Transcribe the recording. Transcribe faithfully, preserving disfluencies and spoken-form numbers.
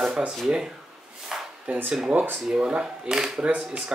हमारे पास ये pencil box, ये वाला एक प्रेस इसका।